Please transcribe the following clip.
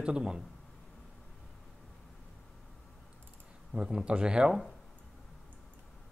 Todo mundo. Vamos ver como está o Jezreel.